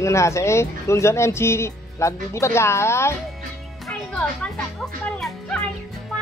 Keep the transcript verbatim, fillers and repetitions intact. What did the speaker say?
Ngân Hà sẽ hướng dẫn em Chi đi là đi bắt gà đấy. Hay rồi, con sợ úc con đẹp trai.